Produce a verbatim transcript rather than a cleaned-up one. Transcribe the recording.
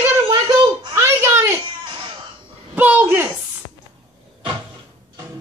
Got it, Wacko! I got it! Bogus!